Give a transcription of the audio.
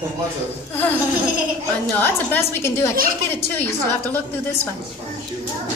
I know, that's the best we can do. I can't get it to you, so you have to look through this one.